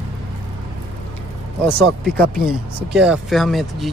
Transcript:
Olha só que picapinha. Isso aqui é a ferramenta de